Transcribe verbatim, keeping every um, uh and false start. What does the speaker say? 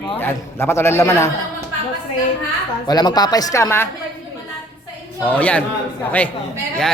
Yan. Dapat walang laman ha. Walang magpapascam ha. Wala magpapa-scam ha. Oh, yan. Okay. Yan.